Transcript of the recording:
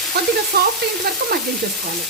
కొద్దిగా సాఫ్ట్ అయ్యేంత వరకు మగ్గించేసుకోవాలి.